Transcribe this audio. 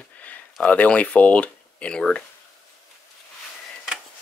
They only fold inward.